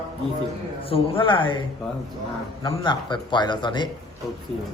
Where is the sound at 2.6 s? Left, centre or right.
Centre.